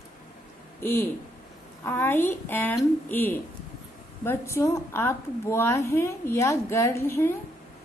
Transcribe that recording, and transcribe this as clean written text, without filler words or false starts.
A. I am a. बच्चों, आप boy हैं या गर्ल हैं?